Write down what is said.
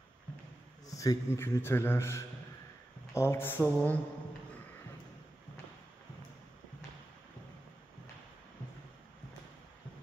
Teknik üniteler, alt salon.